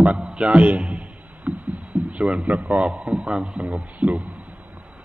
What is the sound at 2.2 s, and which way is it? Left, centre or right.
A man's voice, right.